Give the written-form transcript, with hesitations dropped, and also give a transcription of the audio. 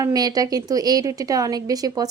মেয়েটা কিন্তু এই রুটিটা অনেক বেশি পছন্দ।